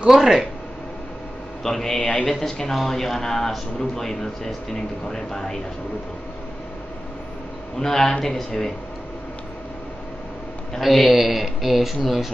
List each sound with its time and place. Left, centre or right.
0.1 s speech: centre
1.6 s speech: centre
2.0 s a man's voice: left
2.2 s speech: centre
7.8 s speech: centre
10.8 s speech: centre